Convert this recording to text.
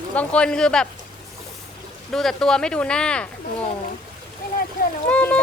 บางคนคือแบบ ดูแต่ตัวไม่ดูหน้า งง ไม่น่าเชื่อนะว่าพี่